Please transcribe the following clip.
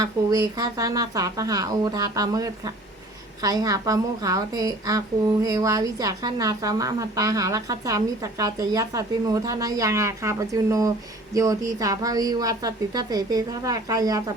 Āgū veghanasā saha, odātagayhā pāmokkhā āgū devā vicakkhaṇā, sadāmattā hāragajā missakā ca yasassino, thanayaṃ āgā pajjunno yo disā abhivassati. Dasete dasadhā kāyā sabbe